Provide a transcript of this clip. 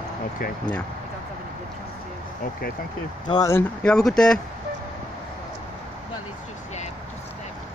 Okay. Yeah. My dad's having a blood transfusion. Okay, thank you. All right then. You have a good day. Well, it's just, yeah, just.